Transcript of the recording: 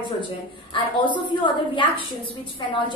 Hydrogen, and also few other reactions which phenol